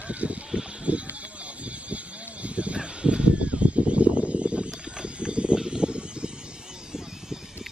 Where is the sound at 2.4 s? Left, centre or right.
Right.